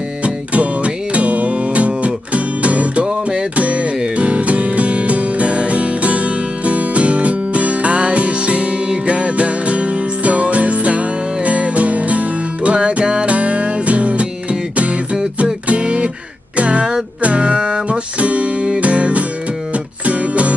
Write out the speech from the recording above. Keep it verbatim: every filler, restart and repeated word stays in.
恋を求めてる自分がいる。愛し方それさえもわからずに傷つき方も知れず。